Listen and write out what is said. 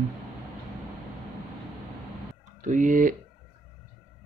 तो ये।